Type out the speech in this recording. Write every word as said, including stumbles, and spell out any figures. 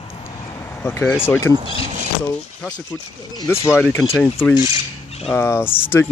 Okay, so it can, so passion fruit, this variety contains three uh, stigma.